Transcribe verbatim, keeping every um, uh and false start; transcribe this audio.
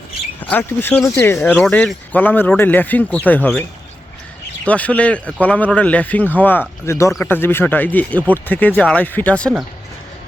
আরেকটি বিষয় হলো যে রডের কলামের রডের ল্যাফিং কোথায় হবে। তো আসলে কলামের রডের ল্যাফিং হওয়া যে দরকারটা, যে বিষয়টা, এই যে এপর থেকে যে আড়াই ফিট আছে না।